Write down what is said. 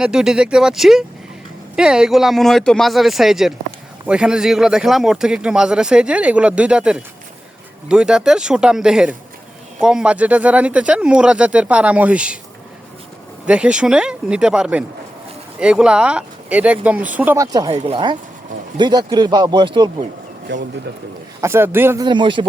দুইটি দেখতে পাচ্ছি। হ্যাঁ, এগুলা মনে হয় তো মাঝারি সাইজের। ওইখানে যেগুলো দেখলাম ওর থেকে একটু মাঝারি সাইজের। এগুলো দুই দাঁতের, দুই দাঁতের সুটাম দেহের। কম বাজেটে যারা নিতে চান মুরা জাতের পাড়া মহিষ দেখে শুনে নিতে পারবেন। এগুলা এটা একদম ছোটো বাচ্চা হয় এগুলা। হ্যাঁ, দুই দাঁত করে বয়স তো অল্পই। কেবল দুই দাঁত করে। আচ্ছা, দুই দাঁতের মহিষের।